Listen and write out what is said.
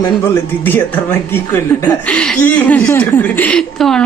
বলে দিদি, তার মানে কি কইলো এটা? কি ইংলিশটা কইলো? তোমার।